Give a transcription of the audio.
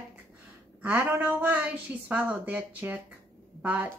I don't know why she swallowed that chick, but